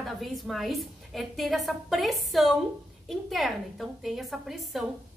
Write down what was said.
Cada vez mais é ter essa pressão interna. Então tem essa pressão.